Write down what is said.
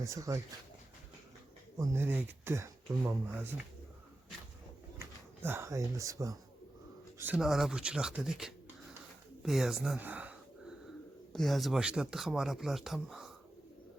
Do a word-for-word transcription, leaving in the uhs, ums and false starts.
Tanesi kayıp. O nereye gitti? Bulmam lazım. Da hayırlısı bakalım. Bu sene Arap uçurak dedik. Beyazla. Beyazı başlattık ama Araplar tam.